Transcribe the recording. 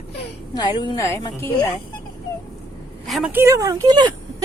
ไหนดูอยู่ไหนมังกี้อยู่ไหน หามังกี้เร็วหามังกี้เร็ว